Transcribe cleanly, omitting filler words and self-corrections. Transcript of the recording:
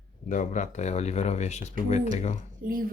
Dobra, to ja Oliverowi jeszcze spróbuję tego.